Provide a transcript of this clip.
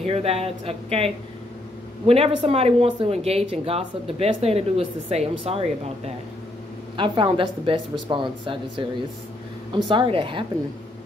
Hear that, okay? Whenever somebody wants to engage in gossip, the best thing to do is to say, I'm sorry about that. I found that's the best response, Sagittarius. I'm sorry that happened.